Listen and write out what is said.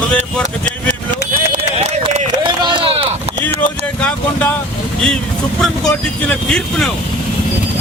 హృదయపూర్వక జై భీములు. ఈ రోజే కాకుండా ఈ సుప్రీంకోర్టు ఇచ్చిన తీర్పును.